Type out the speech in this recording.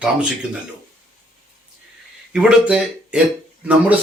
താമസിക്കുന്നല്ലോ. ഇവിടുത്തെ നമ്മുടെ.